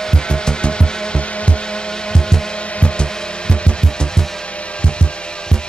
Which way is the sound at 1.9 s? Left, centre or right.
Left.